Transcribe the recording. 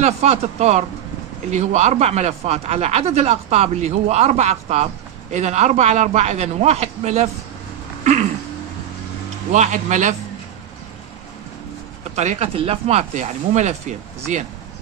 ملفات الطور اللي هو 4 ملفات على عدد الأقطاب اللي هو 4 أقطاب، إذا 4 على 4، إذا واحد ملف واحد ملف بطريقة اللف مالته، يعني مو ملفين. زين.